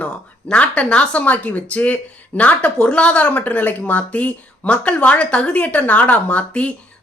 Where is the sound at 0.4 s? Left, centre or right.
Centre.